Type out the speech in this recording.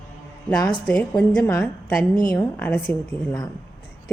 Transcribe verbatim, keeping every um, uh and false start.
Last கொஞ்சமாக தண்ணியும் அலசி ஊற்றிக்கலாம்.